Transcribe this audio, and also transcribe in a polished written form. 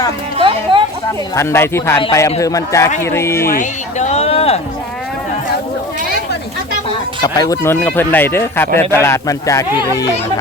ท่านใดที่ผ่านไปอำเภอมัญจาคีรี อีกเด้อ ก็ไปอุดหนุนกับเพิ่นได้เด้อครับเด้อตลาดมัญจาคีรีนะครับ